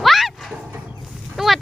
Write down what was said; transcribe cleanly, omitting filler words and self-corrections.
ว้า นึกว่า